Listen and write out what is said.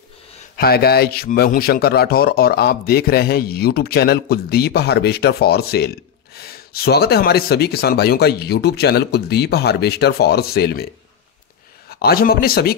Hi guys, मैं हूं शंकर राठौर और आप देख रहे हैं YouTube channel Kuldeep harvester for sale. स्वागत है हमारे सभी किसान भाइयों का YouTube channel Kuldeep harvester for sale में। आज हम अपने सभी